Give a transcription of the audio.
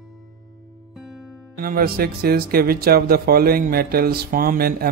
Number 6 is which of the following metals form an